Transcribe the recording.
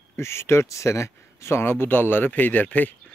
3-4 sene sonra bu dalları peyderpey.